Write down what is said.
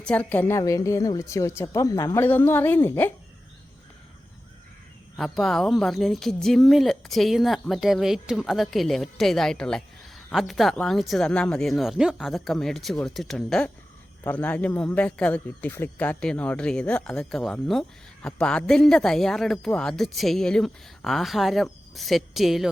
ചെറുക്ക് എന്നാ വേണ്ടിയെന്ന് വിളിച്ച് ചോദിച്ചപ്പം നമ്മളിതൊന്നും അറിയുന്നില്ലേ. അപ്പോൾ അവൻ പറഞ്ഞു, എനിക്ക് ജിമ്മിൽ ചെയ്യുന്ന മറ്റേ വെയിറ്റും അതൊക്കെ ഇല്ലേ, ഒറ്റ ഇതായിട്ടുള്ളത്, അത് വാങ്ങിച്ച് തന്നാൽ മതിയെന്ന് പറഞ്ഞു. അതൊക്കെ മേടിച്ച് കൊടുത്തിട്ടുണ്ട്. പിറന്നാളിന് മുമ്പേയൊക്കെ അത് കിട്ടി. ഫ്ലിപ്കാർട്ടിൽ നിന്ന് ഓർഡർ ചെയ്ത് അതൊക്കെ വന്നു. അപ്പോൾ അതിന്റെ തയ്യാറെടുപ്പും അത് ചെയ്യലും ആഹാരം സെറ്റ് ചെയ്യലും.